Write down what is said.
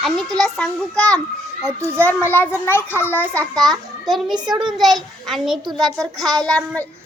आणि तुला सांगू का, तू जर मला जर नाही खाल्लंस आता तर मी सोडून जाईल आणि तुला तर खायला.